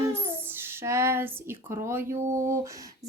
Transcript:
Ще з ікрою.